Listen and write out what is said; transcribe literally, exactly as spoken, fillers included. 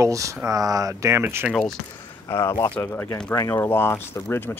Uh, damaged shingles, uh, lots of, again, granular loss. The ridge material.